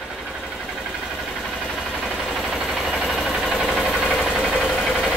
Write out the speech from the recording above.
(no speech)